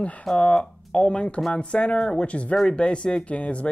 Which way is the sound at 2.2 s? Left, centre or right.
Left.